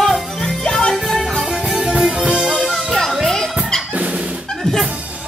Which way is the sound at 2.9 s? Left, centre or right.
Centre.